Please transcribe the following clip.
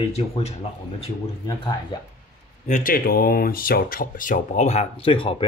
已经灰尘了，我们去无尘间看一下。因为这种小薄盘最好不要。